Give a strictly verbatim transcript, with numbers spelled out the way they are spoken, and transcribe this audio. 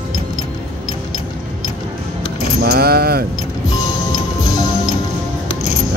慢。